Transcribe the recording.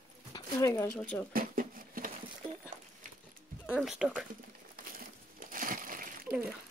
Hey guys, what's up? I'm stuck. There we go.